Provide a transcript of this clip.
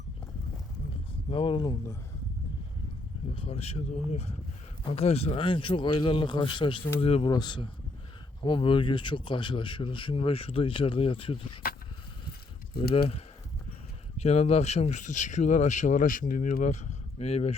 Ne var oğlum bunda? Şöyle karşıya doğru. Arkadaşlar en çok ayılarla karşılaştığımız yer burası. Ama bölgeye çok karşılaşıyoruz. Şimdi ben şurada içeride yatıyordur. Böyle genelde akşamüstü çıkıyorlar aşağılara, şimdi iniyorlar. Meyve.